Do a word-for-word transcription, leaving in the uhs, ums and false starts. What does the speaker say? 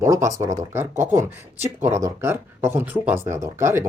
বড় পাস করা দরকার, কখন চিপ করা দরকার, কখন থ্রু পাস দেওয়া দরকার এবং।